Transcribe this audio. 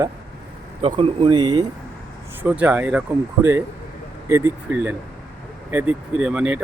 তখন উনি সোজা এরকম ঘুরে এদিক ফিরলেন, এদিক ফিরে মানে এটা।